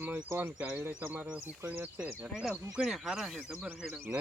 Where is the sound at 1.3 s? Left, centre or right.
Centre.